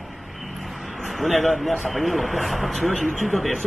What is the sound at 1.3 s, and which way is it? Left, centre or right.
A man's voice, centre.